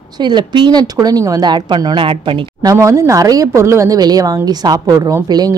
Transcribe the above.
So இதில் peanut கூட நீங்கள் வந்து ஆட் பண்ணோன்னா ஆட் பண்ணி நம்ம வந்து நிறைய பொருள் வந்து வெளியே வாங்கி சாப்பிட்றோம். பிள்ளைங்க.